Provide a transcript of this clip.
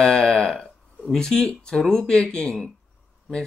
20 ස්වරූපයකින්. මේ